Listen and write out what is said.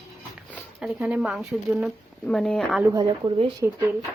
আর এখানে মাংসের জন্য মানে আলু ভাজা করবে সেই তেল।